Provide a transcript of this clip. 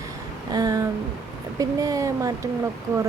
പിന്നെ മാറ്റങ്ങളൊക്കെ കുറേ.